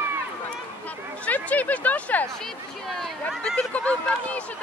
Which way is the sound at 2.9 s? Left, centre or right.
Centre.